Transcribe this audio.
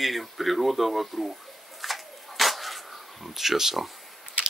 Природа вокруг. Вот сейчас вам.